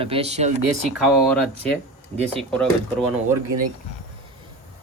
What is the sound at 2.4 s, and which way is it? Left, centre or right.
Speech, centre.